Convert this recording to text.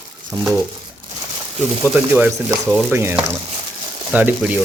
സംഭവം. ഇത് 35 വാട്ട്സിന്റെ സോൾഡറിങ് അയണാണ്. തടിപ്പിടി.